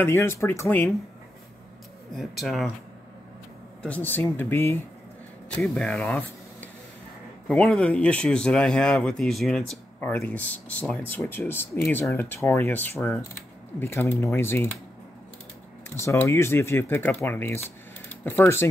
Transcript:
The unit's pretty clean. It doesn't seem to be too bad off. But one of the issues that I have with these units are these slide switches. These are notorious for becoming noisy. So usually if you pick up one of these, the first thing